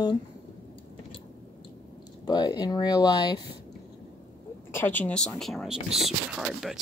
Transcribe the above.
But in real life, catching this on camera is gonna be super hard, but.